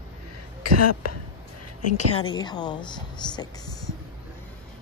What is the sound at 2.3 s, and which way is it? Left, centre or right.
Speech, centre.